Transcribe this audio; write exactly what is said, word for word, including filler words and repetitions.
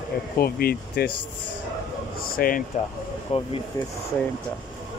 A COVID test center, COVID test center.